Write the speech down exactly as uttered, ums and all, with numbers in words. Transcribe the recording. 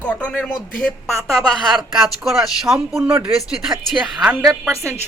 কটনের মধ্যে পাতাবাহার কাজ করা সম্পূর্ণ ড্রেসটি থাকছে হান্ড্রেড পার্সেন্ট।